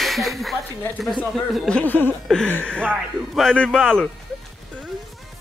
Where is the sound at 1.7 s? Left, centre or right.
Centre.